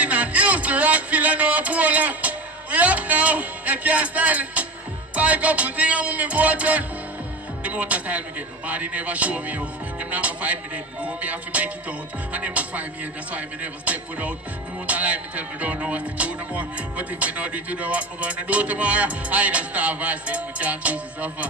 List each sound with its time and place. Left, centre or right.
0.0 s music: right